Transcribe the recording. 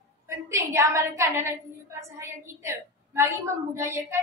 Penting diamalkan dalam kehidupan seharian kita. Mari membudayakan.